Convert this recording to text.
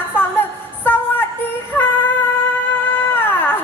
2 1 สวัสดีค่ะ